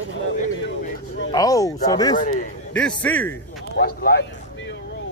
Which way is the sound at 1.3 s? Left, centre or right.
Centre.